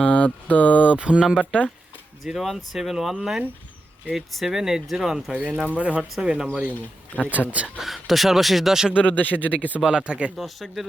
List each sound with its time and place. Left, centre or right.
0.0 s mantra: left
0.9 s speech: right
2.2 s speech: centre
4.1 s speech: centre
5.3 s speech: right
7.3 s speech: right
7.8 s speech: centre
9.0 s speech: left
9.8 s speech: right
10.3 s speech: centre